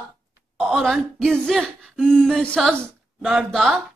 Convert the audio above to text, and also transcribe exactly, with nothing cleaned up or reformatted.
olan gizli mesajlarda.